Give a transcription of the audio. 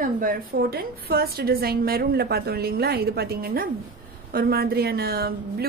Number 14, first design மெரூனில் பார்த்தோம் இல்லைங்களா? இது பார்த்தீங்கன்னா ஒரு மாதிரியான ப்ளூ.